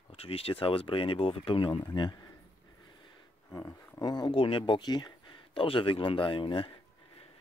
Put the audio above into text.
Oczywiście całe zbrojenie było wypełnione, nie? O, ogólnie boki dobrze wyglądają, nie?